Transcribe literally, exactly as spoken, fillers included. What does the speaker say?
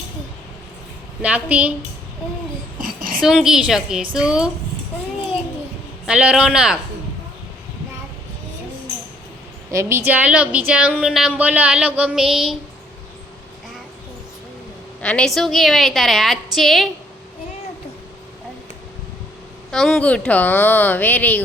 નાકથી સૂંઘી શકીએ. શું? હાલો રોનક, એ બીજા, હાલો બીજા અંગનું નામ બોલો. હાલો ગમે ઈ. આને શું કહેવાય? તારે હાથ છે? અંગૂઠો. વેરી.